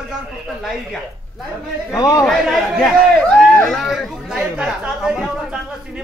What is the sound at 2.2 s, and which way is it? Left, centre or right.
A man's voice, centre.